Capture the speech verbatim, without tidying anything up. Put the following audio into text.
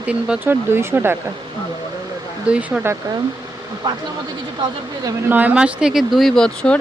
তিন বছর দুইশো টাকা, দুইশো টাকা। পাতলার মধ্যে কিছু ট্রাউজার পেয়ে যাবেন। নয় মাস থেকে দুই বছর।